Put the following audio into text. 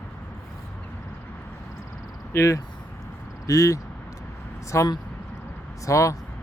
1, 2, 3, 4.